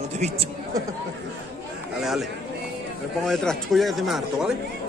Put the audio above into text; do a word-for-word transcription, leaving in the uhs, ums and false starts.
No te he visto. Dale, dale. Me pongo detrás tuya que se me harto, ¿vale?